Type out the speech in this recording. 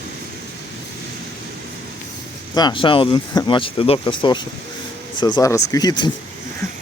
Так, ще один, бачите, доказ того, що це зараз квітень.